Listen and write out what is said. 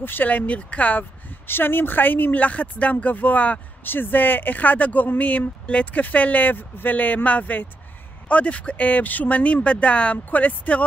הגוף שלהם נרקב, שנים חיים עם לחץ דם גבוה, שזה אחד הגורמים להתקפי לב ולמוות. עודף שומנים בדם, כולסטרול.